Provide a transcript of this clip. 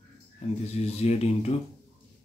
and this is z into.